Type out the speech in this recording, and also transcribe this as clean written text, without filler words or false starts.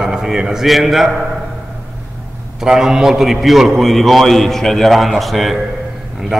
Andranno a finire in azienda. Tra non molto di più alcuni di voi sceglieranno se andare.